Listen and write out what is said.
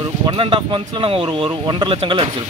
1.5 மந்த்ஸில் நாங்கள் ஒரு 1.5 லட்சங்கள் அடிச்சிருக்கோம்.